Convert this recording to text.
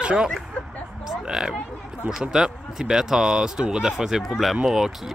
Så det er jo litt morsomt, det. Tibet har store defensive problemer, og keeper.